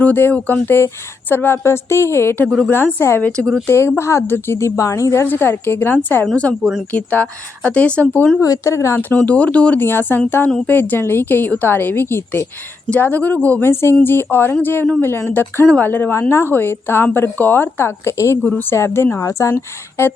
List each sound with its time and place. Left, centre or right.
0.0 s a woman's voice: left
3.2 s a woman's voice: centre
3.7 s speech: left
5.2 s speech: left
6.3 s a woman's voice: centre
8.4 s speech: left
9.0 s a woman's voice: left
9.8 s a woman's voice: left
18.4 s a woman's voice: left
19.1 s speech: left